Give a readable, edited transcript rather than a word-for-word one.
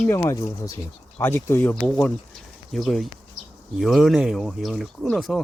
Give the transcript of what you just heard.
현명하죠, 보세요. 아직도 이 목은 이거 연해요. 연을 끊어서.